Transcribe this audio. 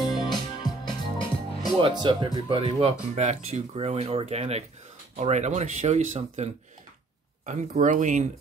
What's up, everybody? Welcome back to Growing Organic. All right, I want to show you something. I'm growing